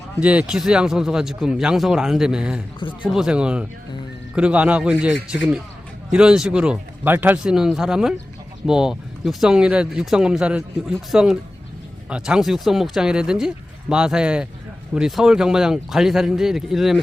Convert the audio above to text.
이제 기수 양성소가 지금 양성을 안 한다며. 그렇죠. 후보생을. 그리고 안 하고 이제 지금 이런 식으로 말 탈 수 있는 사람을 뭐 육성 검사를 장수 육성 목장이라든지 마사의 우리 서울 경마장 관리사든지 이렇게 이러면.